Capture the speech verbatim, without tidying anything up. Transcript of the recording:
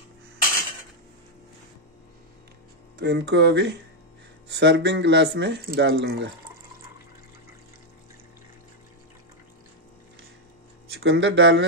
तो इनको अभी सर्विंग ग्लास में डाल लूँगा। चुकंदर डालने।